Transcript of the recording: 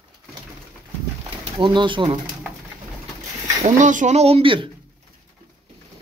Ondan sonra 11.